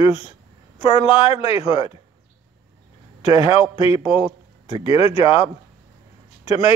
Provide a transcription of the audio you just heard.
Use for livelihood, to help people to get a job, to make.